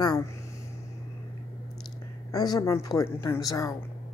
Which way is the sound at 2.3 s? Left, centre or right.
Centre.